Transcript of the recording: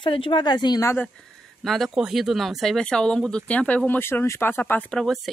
Fazer devagarzinho, nada corrido não. Isso aí vai ser ao longo do tempo, aí eu vou mostrando os passo a passo pra vocês.